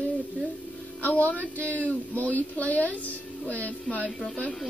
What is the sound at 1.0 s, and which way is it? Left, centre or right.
Speech, left.